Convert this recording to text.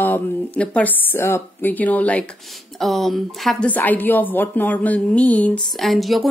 have this idea of what normal means, and you're going